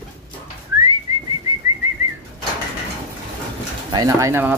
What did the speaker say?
Kain na, kain na mga.